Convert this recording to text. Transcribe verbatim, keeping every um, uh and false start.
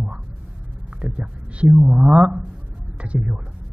王，这叫心王，这就有了。